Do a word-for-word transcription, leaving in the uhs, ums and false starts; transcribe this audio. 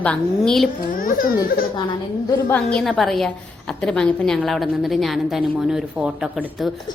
ഭംഗിയിൽ പൂത്ത് നിൽക്കുന്നത് കാണാൻ എന്തൊരു ഭംഗിയെന്നാ പറയുക, അത്ര ഭംഗി. ഇപ്പം ഞങ്ങളവിടെ നിന്നിട്ട് ഞാനും തനുമോനും ഒരു ഫോട്ടോ ഒക്കെ എടുത്ത്.